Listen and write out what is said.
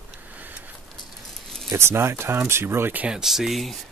It's nighttime, so you really can't see.